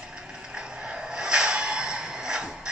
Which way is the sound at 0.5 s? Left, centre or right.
Centre.